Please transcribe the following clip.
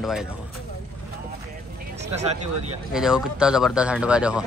देखो इसका साथी हो दिया। ये देखो कितना ज़बरदस्त हंडवा है देखो।